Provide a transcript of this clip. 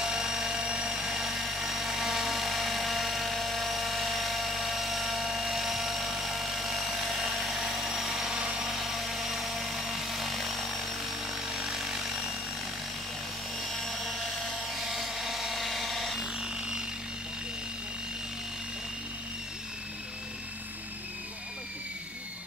(no speech)